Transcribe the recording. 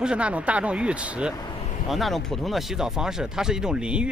不是那种大众浴池啊，那种普通的洗澡方式，它是一种淋浴。